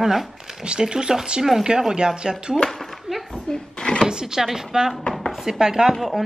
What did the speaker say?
Là. Je t'ai tout sorti, mon cœur, regarde, il y a tout. Merci. Et si tu n'y arrives pas, c'est pas grave, on